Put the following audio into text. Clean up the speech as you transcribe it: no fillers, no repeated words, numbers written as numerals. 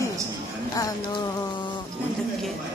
なんだっけ。